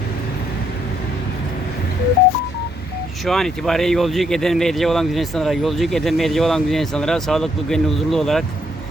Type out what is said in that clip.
Şu an itibariyle yolculuk eden ve edecek olan güzel insanlara, yolculuk eden ve edecek olan güzel insanlara sağlıklı, güvenli, huzurlu olarak.